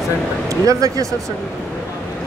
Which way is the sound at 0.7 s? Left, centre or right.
Right.